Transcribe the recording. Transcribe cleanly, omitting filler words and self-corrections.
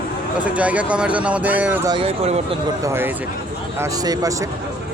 দর্শক, জায়গা কমের জন্য আমাদের জায়গায় পরিবর্তন করতে হয়। এই যে আসছে এই পাশে।